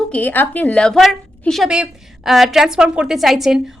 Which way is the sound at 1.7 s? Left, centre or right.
Centre.